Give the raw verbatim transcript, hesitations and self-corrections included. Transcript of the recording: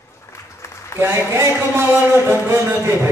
કે આ ક્યાંય કમાવાનો ધંધો નથી.